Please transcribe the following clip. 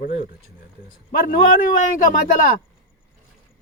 మరి నువ్వు ఇంకా మధ్యలో.